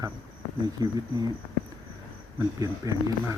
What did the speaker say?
ครับ ในชีวิตนี้ มันเปลี่ยนแปลงเยอะมาก